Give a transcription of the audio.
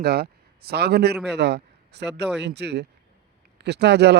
సాగునీరు మీద శ్రద్ధ వహించి కృష్ణా జల.